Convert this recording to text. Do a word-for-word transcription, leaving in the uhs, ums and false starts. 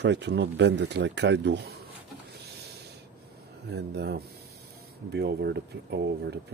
Try to not bend it like I do, and uh, be over the all over the place.